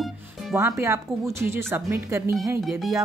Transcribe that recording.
वहाँ पे आपको वो चीज़ें सबमिट करनी है। यदि आप